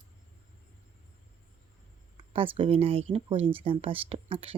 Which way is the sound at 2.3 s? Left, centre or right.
Centre.